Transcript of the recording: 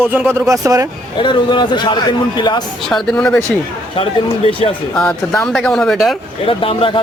ওজন কতটুকু আসতে পারে? এটার ওজন আছে 3.5 মণ প্লাস। 3.5 মণের বেশি? 3.5 মণ বেশি আছে। আচ্ছা, দামটা কেমন হবে এটার? এটার দাম রাখা।